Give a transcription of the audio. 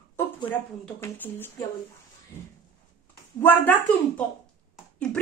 Oppure appunto con il diavolino. Guardate un po'. Il